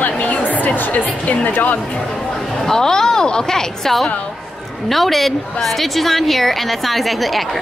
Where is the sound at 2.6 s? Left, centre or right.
Centre.